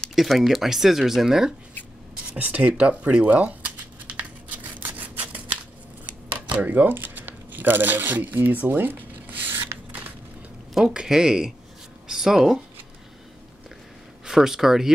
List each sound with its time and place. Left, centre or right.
0.1 s speech: centre
2.3 s speech: right
4.7 s scissors: right
6.5 s speech: right
6.9 s crumpling: right
10.7 s speech: centre
14.2 s speech: centre